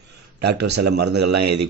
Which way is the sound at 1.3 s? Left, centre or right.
Right.